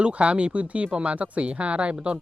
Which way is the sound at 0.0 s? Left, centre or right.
Right.